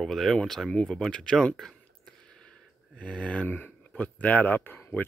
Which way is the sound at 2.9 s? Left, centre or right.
Centre.